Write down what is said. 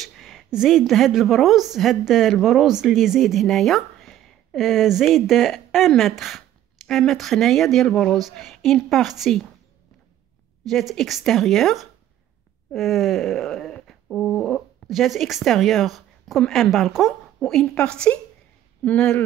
زيد هاد البروز اللي زايد هنايا، زايد 1 mètre، 1 mètre هنايا ديال البروز. Une partie جات extérieure، و جات extérieure comme un balcon، و une partie.